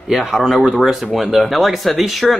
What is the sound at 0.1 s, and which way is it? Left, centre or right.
Speech, centre.